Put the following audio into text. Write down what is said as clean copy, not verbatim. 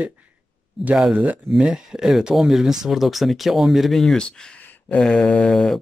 Geldi mi? Evet, 11.092, 11.100.